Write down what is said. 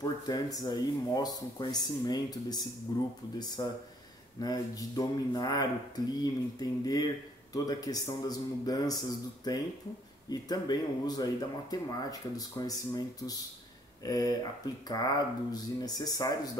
Importantes aí, mostram o conhecimento desse grupo, né, de dominar o clima, entender toda a questão das mudanças do tempo e também o uso aí da matemática, dos conhecimentos aplicados e necessários.